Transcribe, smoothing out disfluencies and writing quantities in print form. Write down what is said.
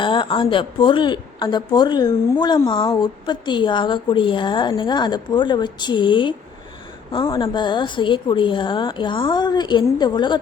அந்த பொருள் மூலமாக உற்பத்தி ஆகக்கூடிய என்னங்க, அந்த பொருளை வச்சு நம்ம செய்யக்கூடிய யார் எந்த உலக.